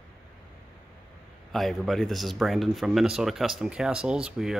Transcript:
Hi everybody, this is Brandon from Minnesota Custom Castles. We